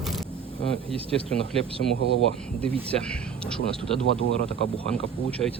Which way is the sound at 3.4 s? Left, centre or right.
Centre.